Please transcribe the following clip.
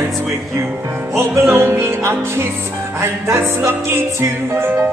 With you, or blow me a kiss, and that's lucky too.